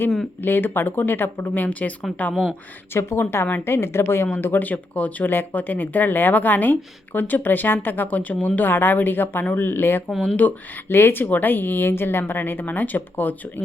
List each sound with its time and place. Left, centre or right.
0.4 s speech: left
2.9 s a woman's voice: left